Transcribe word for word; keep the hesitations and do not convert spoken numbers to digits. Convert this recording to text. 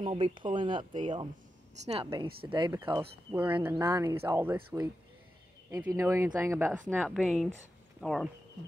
I'm gonna be pulling up the um, snap beans today because we're in the nineties all this week. If you know anything about snap beans or